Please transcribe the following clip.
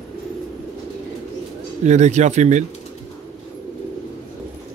ये देखिए आप फीमेल।